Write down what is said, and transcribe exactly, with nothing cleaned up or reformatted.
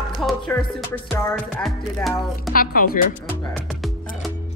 Culture, superstars, acted out. Pop culture. Okay. Oh.